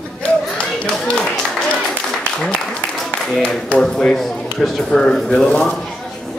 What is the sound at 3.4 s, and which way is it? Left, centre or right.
Speech, centre.